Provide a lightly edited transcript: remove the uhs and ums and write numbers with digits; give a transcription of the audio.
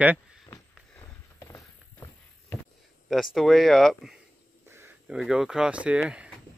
Okay. That's the way up. Then we go across here.